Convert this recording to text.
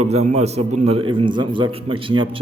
Problem varsa bunları evinizden uzak tutmak için yapacağınız